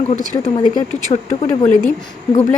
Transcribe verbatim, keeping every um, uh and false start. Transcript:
ঘটেছিল তোমাদেরকে একটু ছোট্ট করে বলে দিই। গুবলা।